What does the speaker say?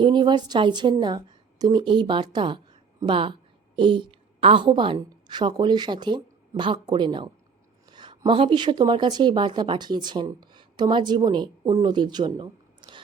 Universe চাইছেন না তুমি এই বার্তা বা এই আহ্বান সকলের সাথে ভাগ করে নাও। মহাবিশ্ব তোমার কাছে এই বার্তা পাঠিয়েছেন তোমার জীবনে উন্নতির জন্য।